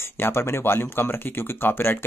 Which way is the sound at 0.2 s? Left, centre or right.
Left.